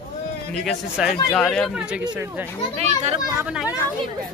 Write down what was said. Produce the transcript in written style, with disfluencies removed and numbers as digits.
नीचे से साइड जा रहे हैं, अब नीचे की साइड जाएंगे। नहीं, घर वहाँ बनाएंगे।